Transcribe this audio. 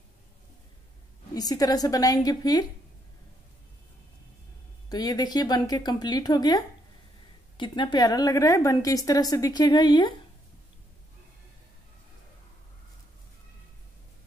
इसी तरह से बनाएंगे फिर। तो ये देखिए बनके कंप्लीट हो गया, कितना प्यारा लग रहा है बनके, इस तरह से दिखेगा ये।